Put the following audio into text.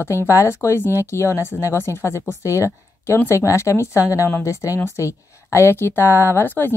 Tem várias coisinhas aqui, ó, nesses negocinhos de fazer pulseira, que eu não sei como é, acho que é miçanga, né, o nome desse trem, não sei. Aí aqui tá várias coisinhas.